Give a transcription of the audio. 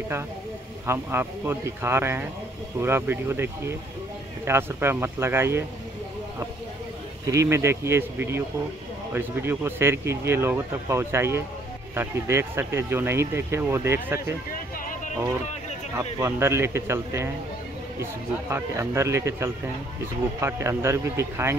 का हम आपको दिखा रहे हैं। पूरा वीडियो देखिए, 50 रुपया मत लगाइए, आप फ्री में देखिए इस वीडियो को और इस वीडियो को शेयर कीजिए, लोगों तक पहुंचाइए ताकि देख सके, जो नहीं देखे वो देख सके। और आपको अंदर लेके चलते हैं, इस गुफा के अंदर लेके चलते हैं, इस गुफा के अंदर भी दिखाएंगे।